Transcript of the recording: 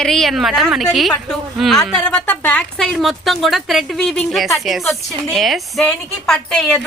అన్నమాట మనకి. పట్టు. ఆ తర్వాత బ్యాక్ సైడ్ మొత్తం కూడా thread weaving cutting వచ్చింది. దేనికి పట్టేయదు.